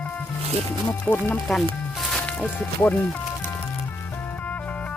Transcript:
เก็บมาปนน้ำกัน ไอ้สิปน